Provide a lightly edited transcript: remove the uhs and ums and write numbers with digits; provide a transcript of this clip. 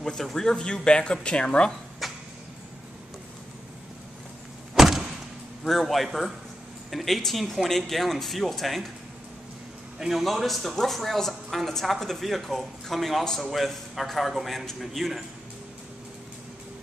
With the rear view backup camera, rear wiper, an 18.8 gallon fuel tank, and you'll notice the roof rails on the top of the vehicle coming also with our cargo management unit.